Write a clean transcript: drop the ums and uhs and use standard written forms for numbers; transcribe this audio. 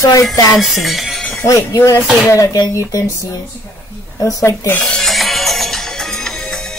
Started dancing. Wait, you wanna see that again? You didn't see it. It was like this.